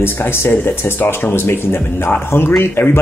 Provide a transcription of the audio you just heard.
This guy said that testosterone was making them not hungry. Everybody